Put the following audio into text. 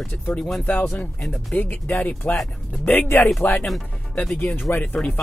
It's at 31,000, and the Big Daddy Platinum. The Big Daddy Platinum, that begins right at 35.